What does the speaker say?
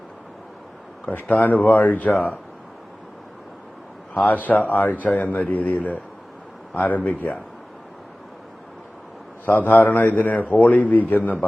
കഷ്ടാനുഭവ ആഴ്ച, ഹാശ ആഴ്ച എന്ന രീതിയിൽ ആരംഭിക്കുകയാണ്. സാധാരണ ഇതിനെ ഹോളി വീക്ക് എന്ന്